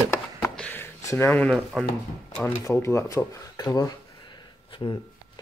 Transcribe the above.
So now I'm going to unfold the laptop cover. So